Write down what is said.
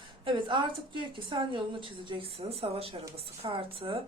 Evet, artık diyor ki sen yolunu çizeceksin. Savaş arabası kartı.